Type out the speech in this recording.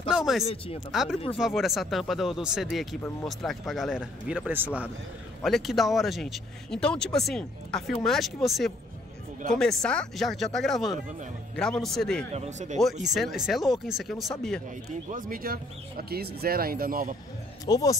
Não, mas direitinho, tá abre por favor essa tampa do CD aqui pra me mostrar aqui pra galera. Vira pra esse lado. Olha que da hora, gente. Então, tipo assim, a filmagem que você começar, já tá gravando. Grava no CD. Grava no CD. Ô, isso é louco, hein? Isso aqui eu não sabia. É, e tem duas mídias aqui, zero ainda, nova. Ou você.